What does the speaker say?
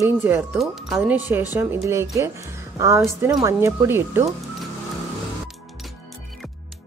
ചേർത്തു. അതിനുശേഷം ഇതിലേക്ക് ആവശ്യത്തിന് മഞ്ഞൾപ്പൊടി ഇട്ടു.